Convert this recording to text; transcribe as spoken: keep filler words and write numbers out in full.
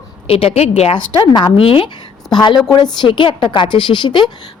এটাকে গ্যাসটা নামিয়ে ভালো করে ছেঁকে একটা কাচের শিশিতে।